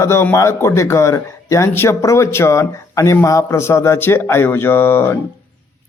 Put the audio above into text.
जाधव माळकोटेकर यांचे प्रवचन आणि महाप्रसादाचे आयोजन.